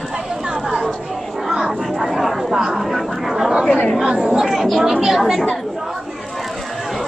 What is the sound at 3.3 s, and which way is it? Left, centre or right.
Chatter, centre.